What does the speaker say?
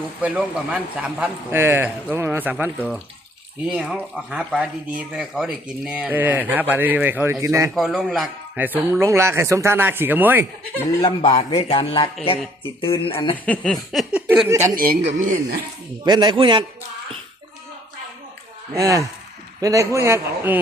ไปลงประมาณ 3,000 ตัว เออลงประมาณ 3,000 ตัว ทีนี้เขาเอาหาปลาดีๆไปเขาได้กินแน่ เออหาปลาดีๆไปเขาได้กินแน่ ให้สมเขาลงหลัก ให้สมลงรักให้สมฐานะขี่ขโมย มันลำบากด้วยการลักแก๊กสิตื่นอันนั้น ตื่นกันเองก็มีนะ เป็นไหนคู่ยักษ์เออเป็นไหนคู่ยักษ์